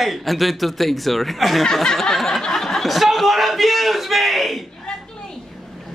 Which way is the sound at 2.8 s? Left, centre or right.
Centre.